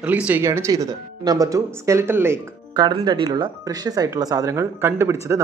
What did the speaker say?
Release ചെയ്യുകയാണ് ചെയ്തത്. Number 2, skeletal ലേക്ക്. കടലിന്റെ അടിയിലുള്ള പ്രഷ്യസ് ആയിട്ടുള്ള സാധനങ്ങൾ കണ്ടുപിടിച്ചത്.